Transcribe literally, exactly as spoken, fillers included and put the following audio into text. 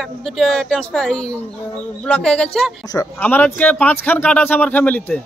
দুটো ট্রান্সফার এই ব্লক হয়ে গেছে। আমার আজকে পাঁচখান কার্ড আছে আমার ফ্যামিলিতে।